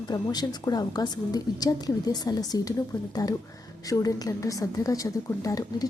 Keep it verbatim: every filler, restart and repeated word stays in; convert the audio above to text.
Promotions కూడా అవకాశం ఉంది. విద్యార్థులు విదేశాల్లో సీటును పొందుతారు. స్టూడెంట్లందరూ శ్రద్ధగా చదువుకుంటారు. నిరు.